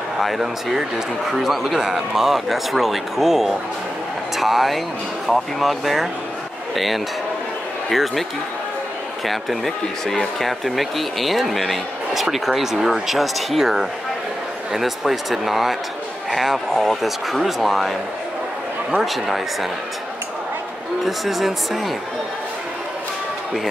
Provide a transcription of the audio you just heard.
Items here, Disney Cruise Line. Look at that mug. That's really cool. A tie and coffee mug there. And here's Mickey, Captain Mickey. So you have Captain Mickey and Minnie. It's pretty crazy. We were just here and this place did not have all this cruise line merchandise in it. This is insane. We